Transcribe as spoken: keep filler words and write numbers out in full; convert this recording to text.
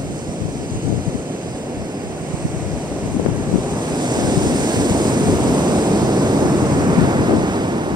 (no speech)